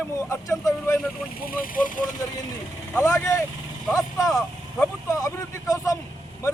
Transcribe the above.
మేము అత్యంత విలువైనటువంటి భూములను కోల్పోవడం జరిగింది. అలాగే రాష్ట్ర ప్రభుత్వ అభివృద్ధి కోసం మరి.